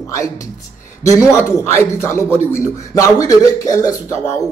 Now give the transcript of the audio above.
Hide it. They know how to hide it and nobody will know. Now we dey careless with our own.